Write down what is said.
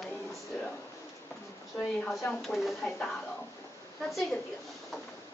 的意思了。所以好像围得太大了。那这个点呢？